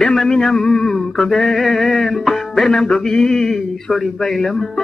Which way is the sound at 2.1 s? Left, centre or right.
Centre.